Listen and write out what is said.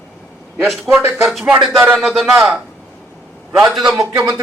ಎಷ್ಟು ಕೋಟಿ ಖರ್ಚು ಮಾಡಿದ್ದಾರೆ ಅನ್ನೋದನ್ನ ರಾಜ್ಯದ ಮುಖ್ಯಮಂತ್ರಿ.